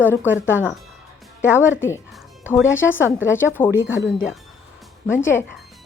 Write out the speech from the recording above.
सर्व करताना त्यावरती थोड्याशा संत्र्याच्या फोडी घालून द्या, म्हणजे.